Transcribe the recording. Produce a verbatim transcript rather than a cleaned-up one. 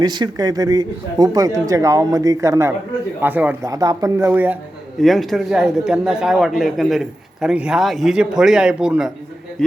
निश्चित काहीतरी उपयोग तुमच्या गावामध्ये करणार असं वाटतं. आता आपण जाऊया यंगस्टर जे आहे तर त्यांना काय वाटलं एकंदरीत, कारण ह्या ही जी फळी आहे पूर्ण.